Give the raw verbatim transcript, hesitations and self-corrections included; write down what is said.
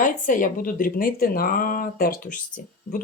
Яйця я буду дрібнити на тертушці. Буду.